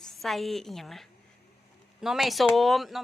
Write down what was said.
ใส่อิหยังนะ หน่อไม้ส้ม